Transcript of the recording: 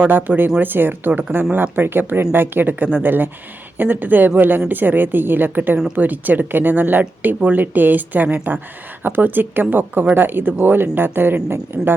സോഡാപ്പൊടിയും കൂടെ ചേർത്ത് കൊടുക്കണം. നമ്മൾ അപ്പോഴേക്കപ്പോഴും ഉണ്ടാക്കിയെടുക്കുന്നതല്ലേ. എന്നിട്ട് ഇതേപോലെ അങ്ങോട്ട് ചെറിയ തീയിലൊക്കെ ഇട്ട് അങ്ങോട്ട് പൊരിച്ചെടുക്കന്നെ നല്ല അടിപൊളി ടേസ്റ്റാണ് കേട്ടോ. അപ്പോൾ ചിക്കൻ പൊക്കവട ഇതുപോലെ ഉണ്ടാക്കാത്തവരുണ്ടെങ്കിൽ.